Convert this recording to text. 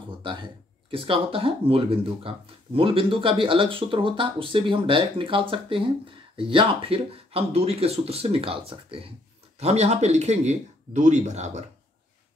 होता है। किसका होता है? मूल बिंदु का। मूल बिंदु का भी अलग सूत्र होता है, उससे भी हम डायरेक्ट निकाल सकते हैं या फिर हम दूरी के सूत्र से निकाल सकते हैं। तो हम यहाँ पे लिखेंगे दूरी बराबर।